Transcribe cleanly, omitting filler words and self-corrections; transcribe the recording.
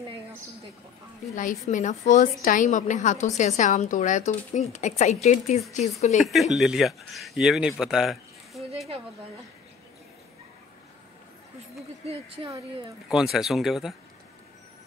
नहीं, आप देखो, अपनी लाइफ में ना फर्स्ट टाइम अपने हाथों से ऐसे आम तोड़ा है, तो इतनी एक्साइटेड थी इस चीज़ को लेके। ले लिया, ये भी नहीं पता है। मुझे क्या पता ना। खुशबू कितनी अच्छी आ रही है। कौन सा है, सुन के बता।